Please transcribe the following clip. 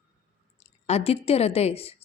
Aditya Hriday.